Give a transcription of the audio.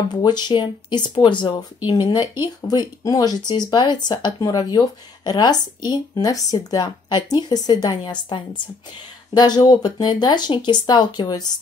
Рабочие. Использовав именно их, вы можете избавиться от муравьев раз и навсегда. От них и следа не останется. Даже опытные дачники сталкиваются